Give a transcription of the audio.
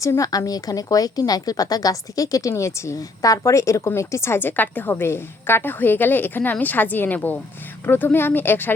জন্য আমি এখানে কয়েকটি নারকেল পাতা গাছ থেকে কেটে নিয়েছি। তারপরে এরকম একটি সাইজে কাটতে হবে। কাটা হয়ে গেলে এখানে আমি সাজিয়ে নেব। প্রথমে আমি এক সারি।